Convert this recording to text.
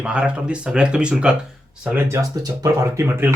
महाराष्ट्रामध्ये सगळ्यात कमी शुल्कात सगळ्यात जास्त छप्पर फाडके मटेरियल.